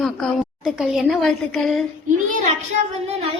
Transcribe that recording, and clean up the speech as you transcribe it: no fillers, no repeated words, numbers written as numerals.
அக்காவும் வாழ்த்துக்கள். என்ன வாழ்த்துக்கள்? இனிய ரக்ஷாபந்தன்.